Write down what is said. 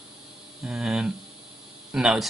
And now it's